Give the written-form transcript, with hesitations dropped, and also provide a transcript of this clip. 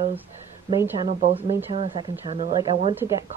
Main channel, both main channel and second channel. Like, I want to get